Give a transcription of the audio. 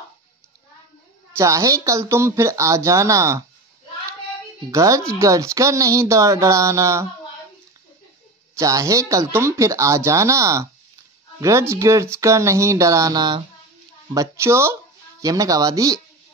चाहे कल तुम फिर आ जाना, गरज गरज कर नहीं डराना। चाहे कल तुम फिर आ जाना, गरज गरज कर नहीं डराना। बच्चों, ये हमने करवा दी।